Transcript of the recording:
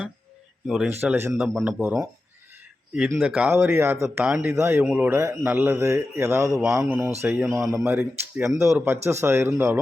ஒரு இன்ஸ்டாலேஷன் தான் பண்ண போகிறோம். இந்த காவிரி ஆற்றை தாண்டி தான் இவங்களோட நல்லது ஏதாவது வாங்கணும், செய்யணும், அந்த மாதிரி எந்த ஒரு பர்ச்சேஸாக இருந்தாலும்.